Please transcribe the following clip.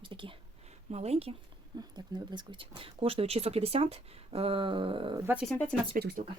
Ось такі маленькі. Як вони виблискують. Коштують 650, 28,5, 17,5 устілка.